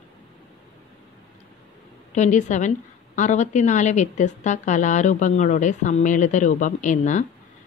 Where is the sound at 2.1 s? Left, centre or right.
Left.